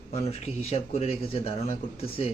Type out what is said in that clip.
মানুষ কি হিসাব করে রেখেছে, ধারণা করতেছে?